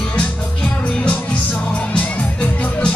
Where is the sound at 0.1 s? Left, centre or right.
Centre.